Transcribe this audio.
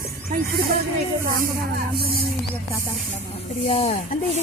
இப்படி. அப்படியா? அந்த.